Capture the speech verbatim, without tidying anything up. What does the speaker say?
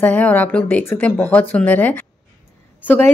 है और आप लोग देख सकते हैं बहुत सुंदर है। So guys.